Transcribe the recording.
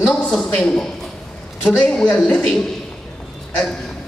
Not sustainable. Today we are living.